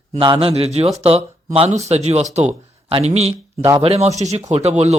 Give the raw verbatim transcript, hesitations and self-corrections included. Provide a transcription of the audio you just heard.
नाणं निर्जीव असतं, माणूस सजीव असतो आणि मी दाभाडे मावशीशी खोटं बोललो.